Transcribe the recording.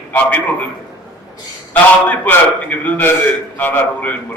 அப்படின்னு ஒண்ணு இருக்கு. நான் வந்து இப்ப இங்க விருதுநகர் நாடார் உறவின் முறை.